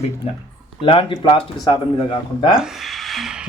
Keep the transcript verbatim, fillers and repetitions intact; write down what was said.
పెట్టిన. ఇలాంటి ప్లాస్టిక్ సాబన్ మీద కాకుండా.